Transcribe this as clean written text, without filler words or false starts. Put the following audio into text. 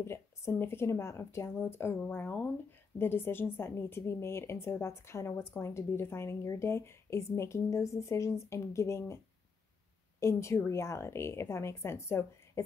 Significant amount of downloads around the decisions that need to be made. And so that's kind of what's going to be defining your day, is making those decisions and giving into reality, if that makes sense. So it's